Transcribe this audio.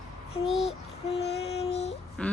อันนี้ อันนี้